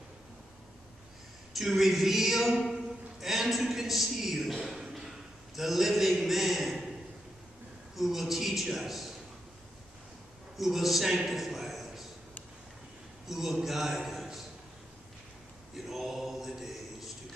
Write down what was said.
To reveal and to conceal the living man who will teach us, who will sanctify us, who will guide us in all the days to come.